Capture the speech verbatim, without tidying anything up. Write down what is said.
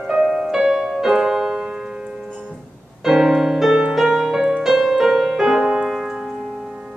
(no speech)